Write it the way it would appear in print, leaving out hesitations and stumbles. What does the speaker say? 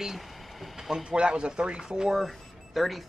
One before that was a 34, 30.